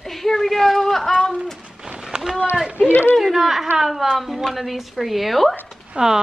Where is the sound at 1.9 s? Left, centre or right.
Right.